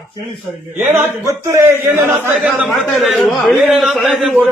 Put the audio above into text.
ಕೇಳಿ ಸರ್ ಇಲ್ಲಿ. ಏನಾಗ್ ಗೊತ್ತು ರೇ, ಏನೇನ್ ಆಗ್ತಾ ಇದೆ ಅಂತ ನಮ್ಗೆ ಗೊತ್ತಿದೆ. ಏನೇನ್ ಆಗ್ತಾ ಇದೆ ಅಂತ.